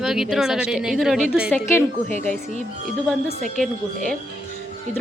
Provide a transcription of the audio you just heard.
ಇದ್ರೊಳಗಡೆ. ಇದು ನೋಡಿ, ಇದು ಸೆಕೆಂಡ್ ಗುಹೆ ಗೈಸ್. ಇದು ಬಂದು ಸೆಕೆಂಡ್ ಗುಹೆ.